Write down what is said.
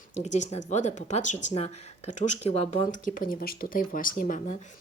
gdzieś nad wodę, popatrzeć na kaczuszki, łabądki, ponieważ tutaj właśnie mamy